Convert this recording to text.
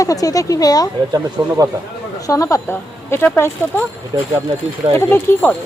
দেখাচ্ছি, এটা কি ভাইয়া? এটা হচ্ছে আপনার স্বর্ণপাতা। স্বর্ণপাতা। এটার প্রাইস কত? এটা হচ্ছে আপনার 300 টাকা। এটা দিয়ে কি করে?